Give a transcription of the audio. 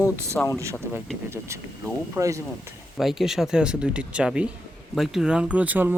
সাউন্ডের সাথে বাইকটি পেয়ে যাচ্ছে লো প্রাইসের মধ্যে। বাইকের সাথে আছে দুইটি চাবি। বাইকটি রান করেছে।